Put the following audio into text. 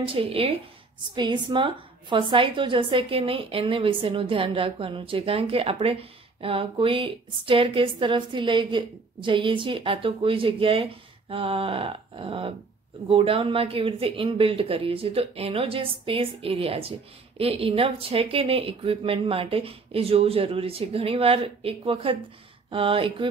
છે એ સ્પેસમાં ફસાઈ તો જશે કે નહીં, એને વિશેનું ધ્યાન રાખવાનું છે, કારણ કે આપણે કોઈ સ્ટેર કેસ તરફથી લઈ જઈએ છીએ, આ તો કોઈ જગ્યાએ ગોડાઉનમાં કેવી રીતે ઇનબિલ્ટ કરીએ છીએ, તો એનો જે સ્પેસ એરિયા છે એ ઇનફ છે કે નહીં ઇક્વિપમેન્ટ માટે, એ જોવું જરૂરી છે. ઘણીવાર એક વખત ઇક્વિપ